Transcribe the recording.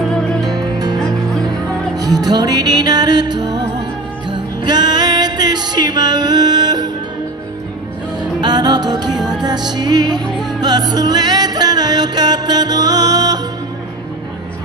一人になると考えてしまう。あの時私忘れたらよかったの。